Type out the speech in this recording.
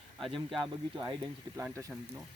આ જેમ કે આ બગીચો હાઈ ડેન્સિટી પ્લાન્ટેશનનો.